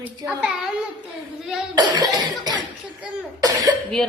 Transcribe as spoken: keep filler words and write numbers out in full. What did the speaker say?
ആ ഫാൻ. കൊച്ചിക്കുന്നു.